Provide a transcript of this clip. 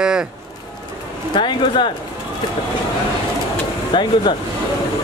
Thank you sir, thank you sir.